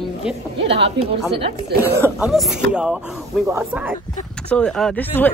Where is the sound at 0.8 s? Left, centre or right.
Centre.